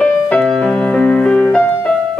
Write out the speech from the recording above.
(no speech)